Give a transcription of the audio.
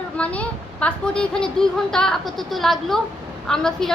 মানে পাসপোর্টে এখানে 2 ঘন্টা আপাতত লাগলো। আমরা ফিরে।